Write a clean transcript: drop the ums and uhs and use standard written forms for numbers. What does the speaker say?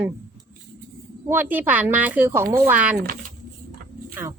งวดที่ผ่านมาคือของเมื่อวาน อ้าว